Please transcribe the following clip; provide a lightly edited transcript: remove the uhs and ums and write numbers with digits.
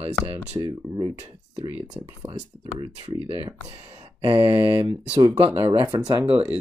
Down to root 3. It simplifies to the root 3 there. So we've gotten our reference angle.